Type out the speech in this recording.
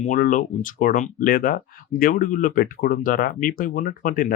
మూలలో ఉంచుకోవడం లేదా దేవుడి గుడిలో పెట్టుకోవడం ద్వారా మీపై ఉన్నటువంటి